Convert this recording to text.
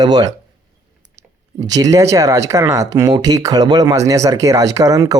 खळबळ. जिल्ह्याच्या राजकारणात मोठी खळबळ माजण्यासारखे राजकारण.